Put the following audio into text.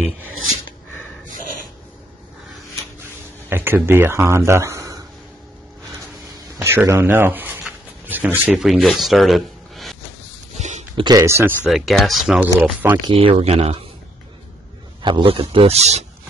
That could be a Honda. I sure don't know. Just going to see if we can get started. Okay, since the gas smells a little funky, we're going to have a look at this.